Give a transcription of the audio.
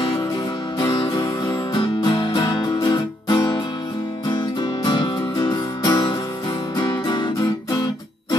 (no speech)